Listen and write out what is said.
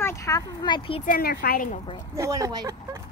Like half of my pizza and they're fighting over it. They went away.